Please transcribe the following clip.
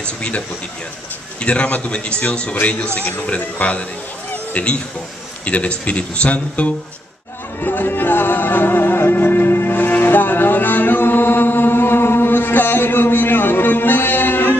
En su vida cotidiana. Y derrama tu bendición sobre ellos en el nombre del Padre, del Hijo y del Espíritu Santo. Dando la luz que iluminó tu mente.